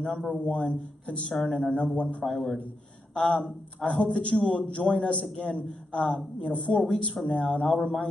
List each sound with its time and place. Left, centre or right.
0.0 s a woman's voice: left
2.2 s a man's voice: centre
3.2 s a woman's voice: left